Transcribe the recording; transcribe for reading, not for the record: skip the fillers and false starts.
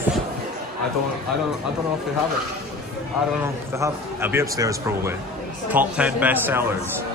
I don't know if they have it. I don't know if they have it. I'll be upstairs probably. Top 10 bestsellers.